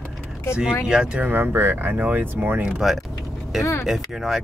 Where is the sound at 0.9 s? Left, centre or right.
Centre.